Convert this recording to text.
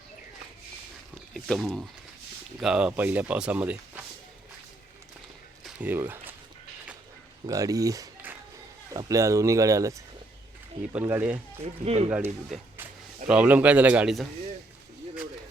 एकदम पहिल्या पावसामध्ये. हे बघा गाडी, आपल्या दोन्ही गाड्या आल्यात. ही पण गाडी आहे, ही पण गाडी तिथे. प्रॉब्लेम काय झाला गाडीचा?